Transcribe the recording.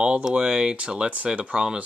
All the way to, let's say the problem is